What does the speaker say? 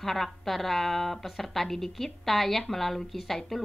Karakter peserta didik kita ya melalui kisah itu.